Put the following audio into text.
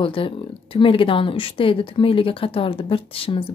Bo'ldi. Tugmaligidan oldin 3 ta edi, tugmaligi qatorida bir tishimiz.